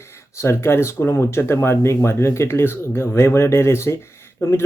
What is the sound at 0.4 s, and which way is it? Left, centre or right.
Speech, left.